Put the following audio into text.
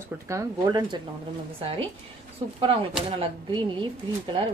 கொடுத்துருக்காங்க. கோல்டன் செக்ல வந்துடும் இந்த சாரி. சூப்பராக உங்களுக்கு வந்து நல்லா green leaf green colour.